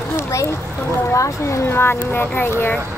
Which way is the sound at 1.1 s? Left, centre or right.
Left.